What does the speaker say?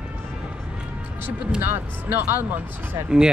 She put nuts. No, almonds, she said.